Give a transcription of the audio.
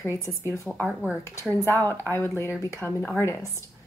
Creates this beautiful artwork. Turns out I would later become an artist.